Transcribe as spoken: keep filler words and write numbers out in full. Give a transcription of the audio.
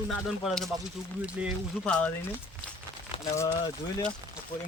નાદન પડે છે બાપુ છોકરું એટલે ઓછું ફાવે છે એને. અને હવે જોઈ લો બપોરે.